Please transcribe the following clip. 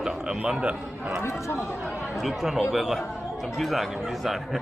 얼만데? 6,500원. 6,500원. 좀 비싸긴 비싸네.